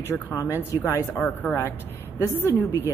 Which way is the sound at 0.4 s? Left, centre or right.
Right.